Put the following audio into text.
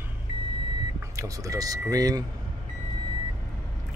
Comes with a touch screen.